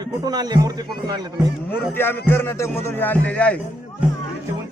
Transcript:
कुठून आणली मूर्ती? कुठून आणली तुम्ही? मूर्ती आम्ही कर्नाटक मधून आणलेली आहे.